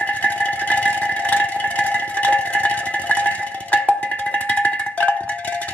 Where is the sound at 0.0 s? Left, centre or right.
Left.